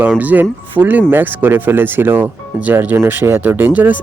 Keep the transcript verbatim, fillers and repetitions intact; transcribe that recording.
Bound gen fully max করে ফেলেছিল, যার জন্য সে এত ডেঞ্জারাস।